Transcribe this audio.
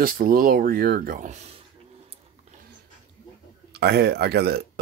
Just a little over a year ago, I got a